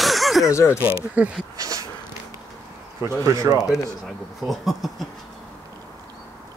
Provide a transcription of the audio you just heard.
0 0 12. Push your I've been at this angle before.